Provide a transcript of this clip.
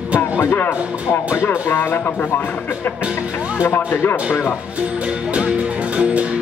หอกก็โยก หอกก็โยกรอแล้วครับครูฮอน ครูฮอนจะโยกเลยเหรอ